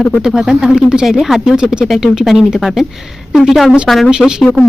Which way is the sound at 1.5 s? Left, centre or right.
Centre.